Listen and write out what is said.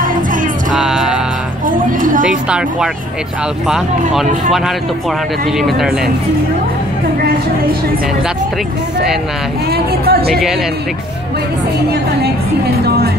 Daystar Quark H Alpha on 100 to 400 millimeter lens. Congratulations. And that's Trix and Miguel and Trix. Pwede sa inyo to, Lexi and Don.